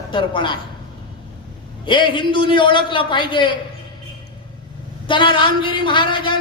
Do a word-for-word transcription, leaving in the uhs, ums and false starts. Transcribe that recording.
कट्टरपणा आहे. हे हिंदूंनी ओळखलं पाहिजे. त्यांना रामगिरी महाराजांनी.